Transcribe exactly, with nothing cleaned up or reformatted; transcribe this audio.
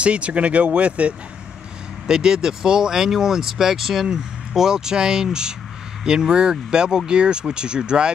Seats are gonna go with it. They did the full annual inspection, oil change in rear bevel gears, which is your drive.